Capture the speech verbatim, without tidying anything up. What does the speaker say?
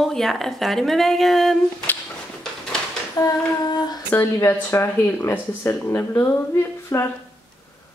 Jeg er færdig med væggen. Ah. Stadig lige ved at tørre helt, men jeg synes selv, den er blevet vildt flot.